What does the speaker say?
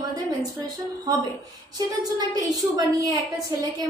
আমাদের মেনস্ট্রুয়েশন হবে, সেটার জন্য একটা ইস্যু বানিয়ে একটা ছেলেকে।